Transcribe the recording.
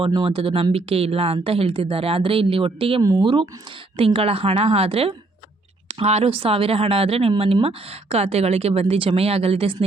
ಅನ್ನುವಂಥದ್ದು ನಂಬಿಕೆ ಇಲ್ಲ ಅಂತ ಹೇಳ್ತಿದ್ದಾರೆ. ಆದರೆ ಇಲ್ಲಿ ಒಟ್ಟಿಗೆ 3 ತಿಂಗಳ ಹಣ ಆದರೆ 6,000 ಹಣ ಆದರೆ ನಿಮ್ಮ ನಿಮ್ಮ ಖಾತೆಗಳಿಗೆ ಬಂದು ಜಮೆಯಾಗಲಿದೆ.